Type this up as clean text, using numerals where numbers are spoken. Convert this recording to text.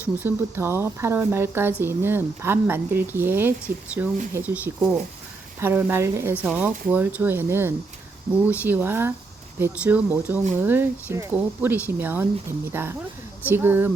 중순부터 8월 말까지는 밭 만들기에 집중해 주시고 8월 말에서 9월 초에는 무씨와 배추 모종을 심고 뿌리시면 됩니다. 지금.